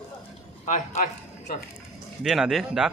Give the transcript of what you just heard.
আয় আয় চল। দে না, দে, ডাক।